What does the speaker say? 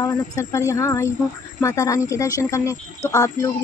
पावन अवसर पर यहाँ आई हूँ माता रानी के दर्शन करने। तो आप लोग।